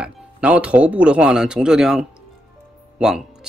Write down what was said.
然后头部的话呢，从这个地方往。